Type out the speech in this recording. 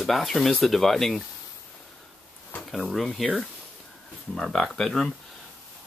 The bathroom is the dividing kind of room here from our back bedroom.